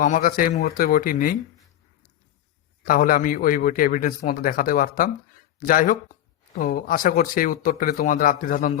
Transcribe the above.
আমার কাছে এই মুহূর্তে বইটি নেই, তাহলে আমি ওই বইটি এভিডেন্স তোমাদের দেখাতে পারতাম। যাই হোক, তো আশা করছি এই উত্তরটা নিয়ে তোমাদের আর দ্বিধাদ্বন্দ্ব।